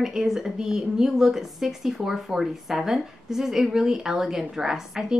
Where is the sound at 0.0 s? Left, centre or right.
Centre.